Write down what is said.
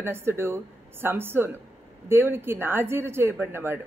యవనస్తుడు సంసోను దేవునికి నాజీరు చేయబడినవాడు.